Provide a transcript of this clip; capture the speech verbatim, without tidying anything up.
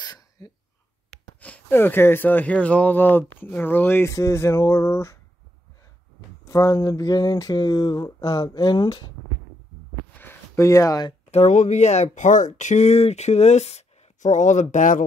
Okay, so here's all the releases in order from the beginning to um, end. But yeah, there will be a part two to this for all the battles.